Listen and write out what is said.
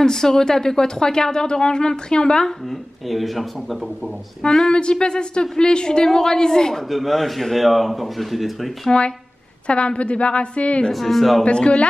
De se retaper quoi, 3 quarts d'heure de rangement de tri en bas? Et j'ai l'impression qu'on n'a pas beaucoup avancé. Oh non, me dis pas ça s'il te plaît, je suis démoralisée. Oh, demain, j'irai encore jeter des trucs. Ouais, ça va un peu débarrasser. Ben, c'est ça, parce que là,